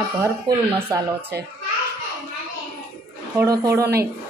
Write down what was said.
ભરપૂર મસાલો છે, થોડો થોડો નહીં.